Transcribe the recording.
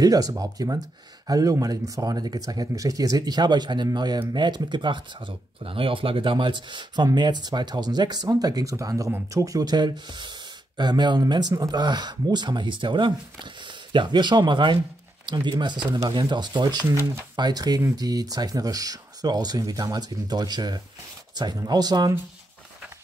Will das überhaupt jemand? Hallo, meine lieben Freunde der gezeichneten Geschichte. Ihr seht, ich habe euch eine neue Mad mitgebracht, also von der Neuauflage damals vom März 2006. Und da ging es unter anderem um Tokio Hotel, Marilyn Manson und Moshammer hieß der, oder? Ja, wir schauen mal rein. Und wie immer ist das eine Variante aus deutschen Beiträgen, die zeichnerisch so aussehen, wie damals eben deutsche Zeichnungen aussahen.